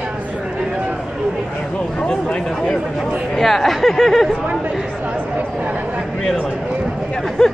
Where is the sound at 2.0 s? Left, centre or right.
Centre.